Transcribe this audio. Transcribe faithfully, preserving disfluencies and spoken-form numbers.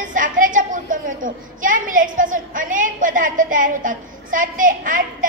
साखरेचा पूर कमी होतो. या मिलेट्सपासून अनेक पदार्थ तयार होतात. सात ते आठ.